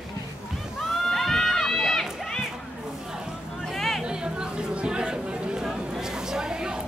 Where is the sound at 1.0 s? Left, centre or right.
Centre.